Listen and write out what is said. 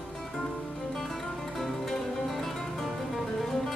(no speech)